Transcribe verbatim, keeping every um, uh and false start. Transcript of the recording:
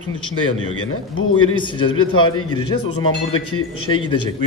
Kutunun içinde yanıyor gene. Bu uyarıyı sileceğiz. Bir de tarihi gireceğiz. O zaman buradaki şey gidecek.